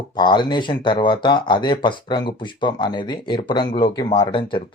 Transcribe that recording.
Pollination తర్వాత అదే పసుపు రంగు పుష్పం అనేది ఎరుపు రంగులోకి మారడం జరుగుతుంది.